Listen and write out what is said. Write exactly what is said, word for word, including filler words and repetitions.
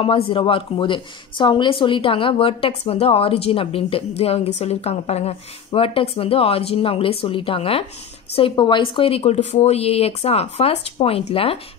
ஜீரோவாக இருக்கும்போது. ஸோ அவங்களே சொல்லிட்டாங்க வெர்டெக்ஸ் வந்து ஆரிஜின் அப்படின்ட்டு. இது அவங்க சொல்லியிருக்காங்க பாருங்கள், வெர்டெக்ஸ் வந்து ஆரிஜின் அவங்களே சொல்லிட்டாங்க. ஸோ இப்போ y square equal to four ஏஎக்ஸா first பாயிண்டில்.